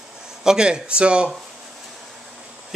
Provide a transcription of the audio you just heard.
Okay, so.